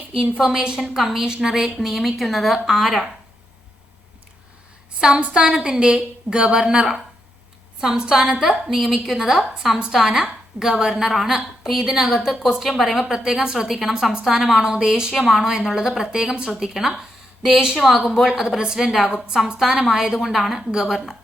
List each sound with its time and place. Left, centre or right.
0.3 s a woman's voice: centre
4.9 s a woman's voice: centre
11.1 s a woman's voice: centre